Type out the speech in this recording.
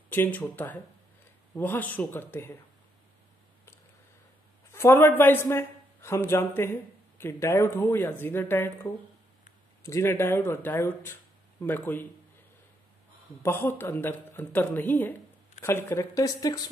Change होता है वह शो करते हैं। फॉरवर्ड बायस में हम जानते हैं कि डायोड हो या जीनर डायोड हो, जीनर डायोड और डायोड में कोई बहुत अंतर नहीं है, खाली करेक्टरिस्टिक्स।